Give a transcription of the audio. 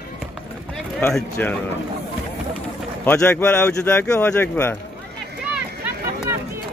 Ay jonim. Hoji Akbar avjida-ku, Hoji Akbar.